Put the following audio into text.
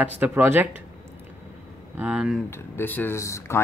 That's the project, and this is